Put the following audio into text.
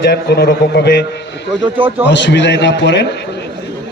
যান, কোনো রকম ভাবে অসুবিধায় না পড়েন।